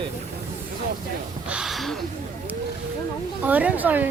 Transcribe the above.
얼음솔.